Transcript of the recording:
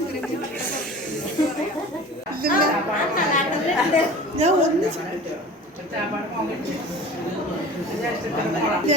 ഞാൻ ഒന്ന്.